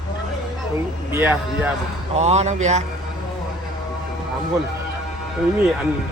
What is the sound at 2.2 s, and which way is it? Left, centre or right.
Speech, centre.